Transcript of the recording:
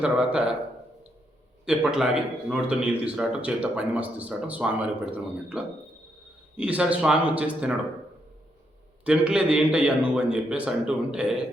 తర్వాత ఎప్పట్లాగే నోటితో నీళ్ళు తీసుకురావటం, చేతితో పంది మాంసం తీసుకురావటం, స్వామివారికి పెడుతున్న మూమెంట్లో ఈసారి స్వామి వచ్చేసి తినడం. తినట్లేదు ఏంటయ్యా నువ్వు అని చెప్పేసి అంటూ ఉంటే.